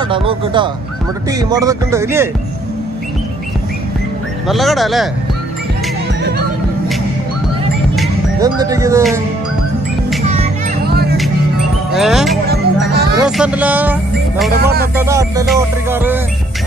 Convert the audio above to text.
നോക്കട്ടാ, നമ്മുടെ ടീം അവിടെ നിൽക്കണ്ട് ഇല്ലേ? നല്ല കട അല്ലേ? എന്തിട്ടത്? രസമുണ്ടല്ലോ നമ്മുടെ പണ്ടത്തെ നാട്ടിലെ ലോട്ടറി കാറ്.